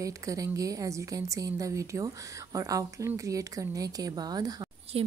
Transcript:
करेंगे as you can see in the video. और outline create करने के बाद ये।